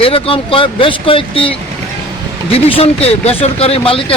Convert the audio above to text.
এরকম বেশ কয়েকটি ডিভিশনকে বেসরকারি মালিকের।